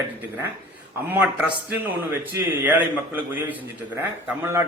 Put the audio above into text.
இருக்கிறேன். அம்மா ட்ரஸ்ட்னு ஒன்று வச்சு ஏழை மக்களுக்கு உதவி செஞ்சுட்டு இருக்கிறேன். தமிழ்நாட்டு.